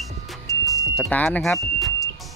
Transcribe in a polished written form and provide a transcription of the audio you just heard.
สตาร์ทนะครับ